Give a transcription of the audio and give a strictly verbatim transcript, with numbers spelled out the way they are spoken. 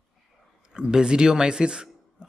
Basidiomycetes.